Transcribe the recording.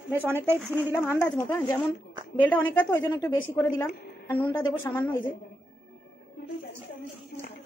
বেশ অনেকটাই চিনি দিলাম আন্দাজ মতো, হ্যাঁ, যেমন বেলটা অনেকটা তো ওই জন্য একটু বেশি করে দিলাম। আর নুনটা দেবো সামান্য, এই যে।